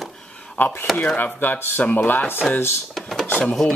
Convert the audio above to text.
Up here I've got some molasses, some